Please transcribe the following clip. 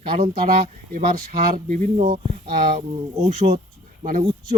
কারণ তারা এবার সার, বিভিন্ন ঔষধ মানে উচ্চ।